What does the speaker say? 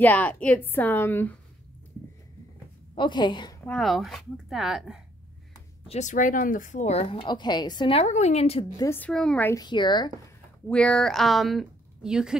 Yeah, it's, okay, wow, look at that. Just right on the floor. Okay, so now we're going into this room right here where you could